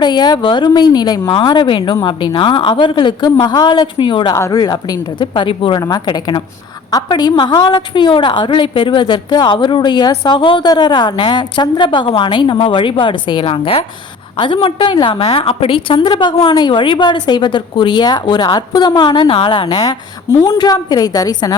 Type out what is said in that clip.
வறுமை நிலை மாற வேண்டும் அப்படின்னா அவர்களுக்கு மகாலட்சுமியோட அருள் அப்படின்றது பரிபூரணமாக கிடைக்கணும். அப்படி மகாலட்சுமியோட அருளை பெறுவதற்கு அவருடைய சகோதரரான சந்திர பகவானை நம்ம வழிபாடு செய்யலாங்க. அது மட்டும் இல்லாமல் அப்படி சந்திர பகவானை வழிபாடு செய்வதற்குரிய ஒரு அற்புதமான நாளான மூன்றாம் பிறை தரிசனம்.